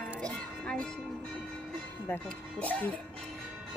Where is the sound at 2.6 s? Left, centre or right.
Left.